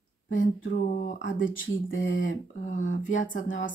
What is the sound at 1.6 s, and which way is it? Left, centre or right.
Speech, left.